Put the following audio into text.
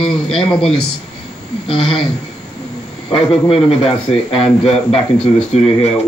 Yɛayɛ mɔbɔlɛs. All right, Kweku Medase, and back into the studio here.